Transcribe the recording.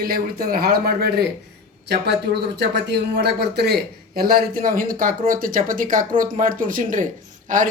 ಇಲ್ಲೇ ಉಳಿತಂದ್ರೆ ಹಾಳು ಮಾಡಬೇಡ್ರಿ. ಚಪಾತಿ ಉಳಿದ್ರು ಚಪಾತಿ ಮಾಡಕ್ಕೆ ಬರ್ತೀರಿ. ಎಲ್ಲ ರೀತಿ ನಾವು ಹಿಂದೆ ಕಾಕ್ರೋತ್ ಚಪಾತಿ ಕಾಕ್ರೋತ್ ಮಾಡಿ ತೋರ್ಸೀನಿ ರೀ. ಆ.